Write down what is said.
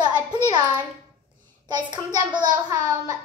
So I put it on. Guys, comment down below how